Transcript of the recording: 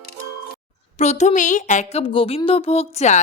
প্রথমেই 1 কাপ গোবিন্দভোগ চাল।